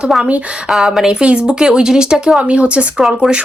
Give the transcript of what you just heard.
অথবা আমি মানে ফেসবুকে ওই জিনিসটাকেও আমি হচ্ছে স্ক্রল করে।